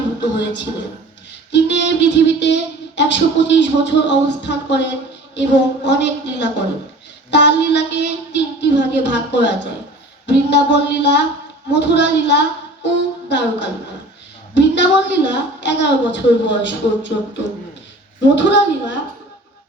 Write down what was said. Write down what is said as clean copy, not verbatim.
হয়েছিলেন। তিনি এই পৃথিবীতে 125 বছর অবস্থান করেন এবং অনেক লীলা করেন। তার লীলাকে তিনটি ভাগে ভাগ করা যায়: বৃন্দাবন লীলা, মথুরা লীলা ও দ্বারকা লীলা। বৃন্দাবন লীলা 11 বছর বয়স পর্যন্ত, মথুরা লীলা।